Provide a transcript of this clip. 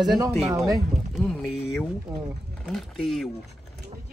Mas é normal, teu, né, irmã? Um meu, um teu.